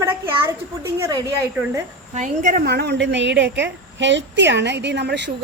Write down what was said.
നമ്മുടെ carrot pudding ready ആയിട്ടുണ്ട്. ഭയങ്കര മണമുണ്ട്, നെയ്യുടെയൊക്കെ ഹെൽത്തിയാണ്. ഇത് നമ്മൾ.